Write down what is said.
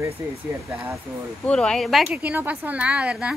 Sí, cierto, ajá, sol. Puro aire. Va que aquí no pasó nada, ¿verdad?